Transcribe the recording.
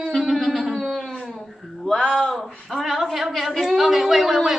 Wow. Okay, wait, wait, wait.